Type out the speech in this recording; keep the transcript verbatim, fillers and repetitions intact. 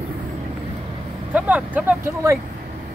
Come up, come up to the lake.